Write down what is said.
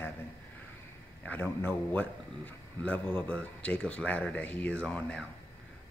Having. I don't know what level of the Jacob's ladder that he is on now.